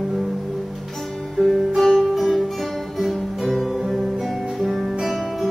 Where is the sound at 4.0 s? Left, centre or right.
Centre.